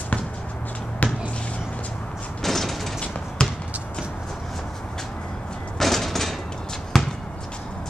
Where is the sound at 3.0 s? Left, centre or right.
Left.